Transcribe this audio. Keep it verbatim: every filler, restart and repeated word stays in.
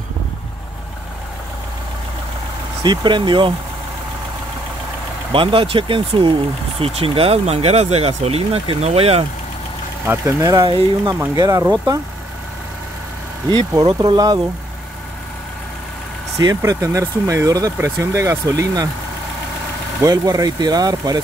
Sí prendió. Banda, chequen su, sus chingadas mangueras de gasolina, que no vaya a tener ahí una manguera rota. Y por otro lado, siempre tener su medidor de presión de gasolina. Vuelvo a reiterar, parece